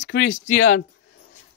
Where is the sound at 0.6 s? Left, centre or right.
Left.